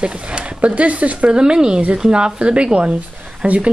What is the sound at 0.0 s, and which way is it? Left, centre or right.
Speech, right.